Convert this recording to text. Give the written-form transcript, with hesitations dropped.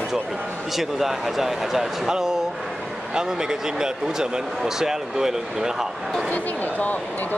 作品，一切都还在。Hello，Element Magazine 的读者们，我是 Alan 杜维伦，你们好。最近你都。